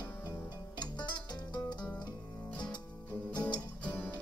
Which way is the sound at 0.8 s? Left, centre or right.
Left.